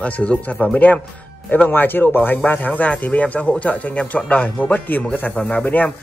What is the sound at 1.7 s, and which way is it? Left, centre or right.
Speech, left.